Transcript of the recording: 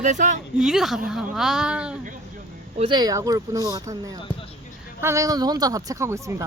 그래서 일이 다르. 아. 어제 야구를 보는 것 같았네요. 한생 선수 혼자 자책하고 있습니다.